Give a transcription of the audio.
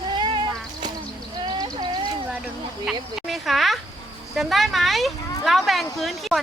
ไหมคะ จำได้ไหม เราแบ่งพื้นที่